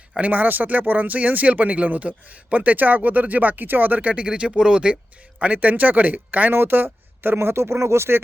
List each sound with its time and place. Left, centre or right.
0.2 s speech: right
5.4 s speech: right